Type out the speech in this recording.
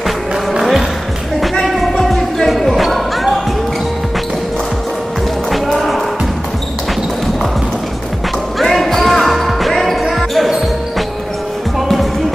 Ręką, podnieś ręką! Ręka! Ręka!